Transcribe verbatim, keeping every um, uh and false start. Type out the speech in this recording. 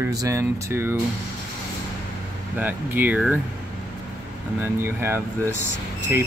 Screws into that gear, and then you have this tape.